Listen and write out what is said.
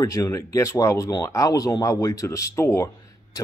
Unit, guess where I was going? I was on my way to the store to